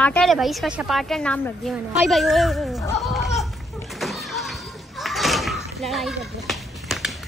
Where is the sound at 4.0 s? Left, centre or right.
Centre.